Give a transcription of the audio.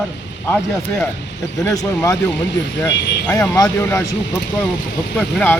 આ જે છે એ ધનેશ્વર મહાદેવ મંદિર છે. અહીંયા મહાદેવના શિવ ભક્તો ઘણા.